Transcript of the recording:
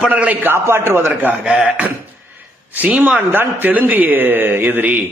பார்ப்பனர்களை காப்பாற்றுவதற்காக சீமான் தான் தெலுங்கு எதிரி.